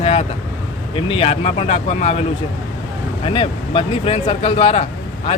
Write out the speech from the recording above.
થયા હતા, એમની યાદમાં પણ રાખવામાં આવેલું છે. અને મદની ફ્રેન્ડ સર્કલ દ્વારા આ